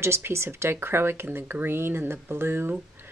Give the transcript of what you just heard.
Just piece of dichroic in the green and the blue.